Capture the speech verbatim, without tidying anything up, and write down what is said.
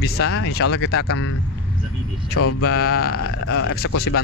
Bisa, insya Allah kita akan coba uh, eksekusi.